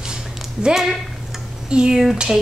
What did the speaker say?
Then you take